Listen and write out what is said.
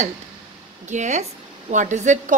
Guess what is it called?